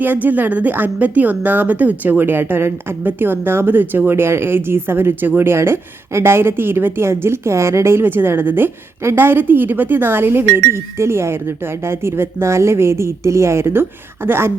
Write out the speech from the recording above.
5-ൽ നടന്നത് 51-ാമത്തെ ഉച്ചകോടിയാട്ടോ. 51-ാമത് ഉച്ചകോടിയാണ്, G7 ഉച്ചകോടിയാണ് 2025-ൽ കാനഡയിൽ വെച്ച് നടന്നത്. 2024-ലെ വേദി ഇറ്റലി ആയിരുന്നു കേട്ടോ. 2024-ലെ വേദി ഇറ്റലി ആയിരുന്നു. അത്.